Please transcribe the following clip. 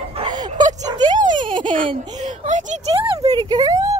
What you doing? What you doing, pretty girl?